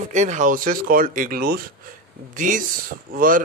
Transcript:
In houses called igloos. These were